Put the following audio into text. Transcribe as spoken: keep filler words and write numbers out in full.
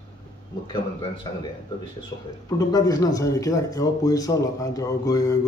मुख्यमंत्र्यान सांगलें, तो विशय सोंपयलो. पूण तुमकां दिसना सर, कित्याक हो पयसो लोकांचो गोंय.